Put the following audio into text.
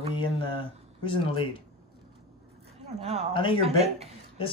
Who's in the lead? I don't know. I think you're bit. This.